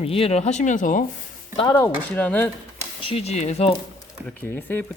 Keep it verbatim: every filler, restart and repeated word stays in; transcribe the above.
이해를 하시면서 따라오시라는 취지에서 이렇게 세이프티.